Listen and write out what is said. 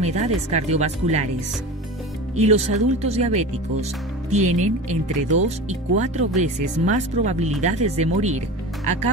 Enfermedades cardiovasculares. Y los adultos diabéticos tienen entre 2 y 4 veces más probabilidades de morir a causa